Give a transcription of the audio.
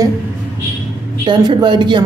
10 feet wide की।